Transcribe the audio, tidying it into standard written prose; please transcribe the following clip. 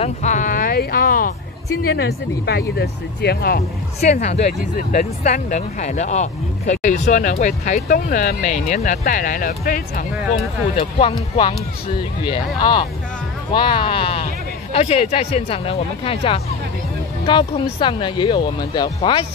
人海啊！今天呢是礼拜一的时间哦，现场都已经是人山人海了哦，可以说呢，为台东呢每年呢带来了非常丰富的观光资源哦。哇！而且在现场呢，我们看一下高空上呢也有我们的滑。